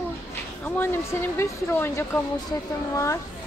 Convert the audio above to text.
Ama annem senin bir sürü oyuncak hamur setin var.